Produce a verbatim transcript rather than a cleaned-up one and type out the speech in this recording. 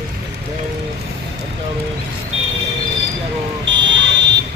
નેવું, પંચાણું, અગિયારસો.